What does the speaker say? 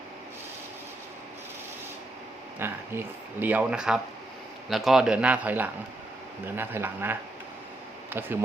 นี่เลี้ยวนะครับ แล้วก็เดินหน้าถอยหลัง เดินหน้าถอยหลังนะ ก็คือ